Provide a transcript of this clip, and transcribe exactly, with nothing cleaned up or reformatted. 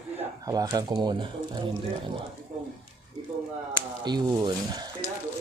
Hawakan ko muna para hindi maano. Ayun.